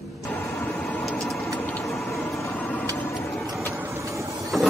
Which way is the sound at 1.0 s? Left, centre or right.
Centre.